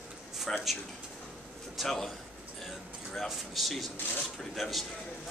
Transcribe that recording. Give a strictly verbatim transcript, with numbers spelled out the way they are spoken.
Fractured patella, and you're out for the season. That's pretty devastating.